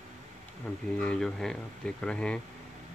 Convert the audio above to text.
अभी ये जो है आप देख रहे हैं।